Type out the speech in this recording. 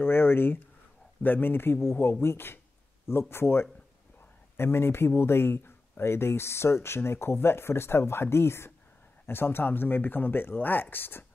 Rarity that many people who are weak look for it, and many people they search and they covet for this type of hadith, and sometimes they may become a bit laxed.